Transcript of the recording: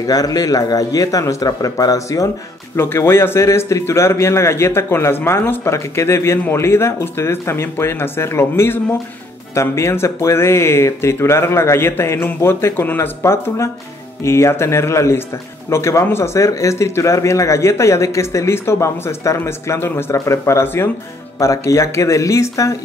Agregarle la galleta a nuestra preparación. Lo que voy a hacer es triturar bien la galleta con las manos para que quede bien molida. Ustedes también pueden hacer lo mismo. También se puede triturar la galleta en un bote con una espátula y ya tenerla lista. Lo que vamos a hacer es triturar bien la galleta. Ya de que esté listo, vamos a estar mezclando nuestra preparación para que ya quede lista.